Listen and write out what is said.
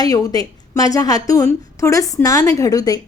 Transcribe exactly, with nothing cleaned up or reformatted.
येऊ दे, माझ्या हातून थोडं स्नान घडू दे.